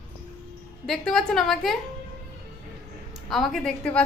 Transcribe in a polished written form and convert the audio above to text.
দেখতে পাচ্ছেন আমাকে? আমাকে দেখতে পাচ্ছেন?